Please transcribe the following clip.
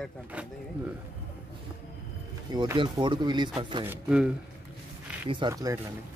ఈ ఒరిజినల్ ఫోర్డ్కు విల్లీస్కి వస్తాయి ఈ సర్చ్ లైట్లు అన్ని.